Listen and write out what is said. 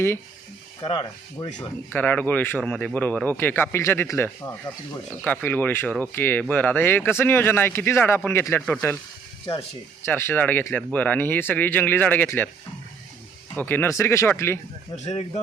ही? कराड गोळेश्वर. कराड गोळेश्वरमध्ये, बरोबर. ओके, कापिलच्या तिथलं? हां, कापिल गोळेश्वर. कापिल गोळेश्वर, ओके. बरं, आता हे कसं नियोजन आहे? किती झाडं आपण घेतल्यात टोटल? 400. 400 झाडं घेतल्यात, बरं. आणि ही सगळी जंगली झाडं घेतल्यात. ओके, नर्सरी कशी वाटली? नर्सरी एकदम.